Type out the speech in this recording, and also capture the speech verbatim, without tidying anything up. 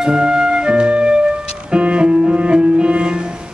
(no speech)